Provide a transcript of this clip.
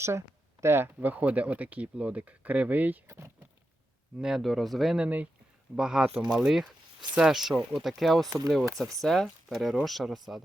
Те виходить отакий плодик кривий, недорозвинений, багато малих. Все, що отаке особливо, це все переросша розсада.